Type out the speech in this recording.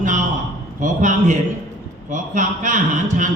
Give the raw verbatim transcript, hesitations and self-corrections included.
น ขอความเห็น ขอความกล้าหาญชาญ